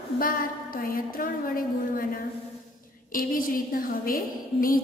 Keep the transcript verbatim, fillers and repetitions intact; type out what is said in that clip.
બાર, તો અહીંયા ત્રણ વડે ગુણવાના. એવી જ રીતના હવે નીચે.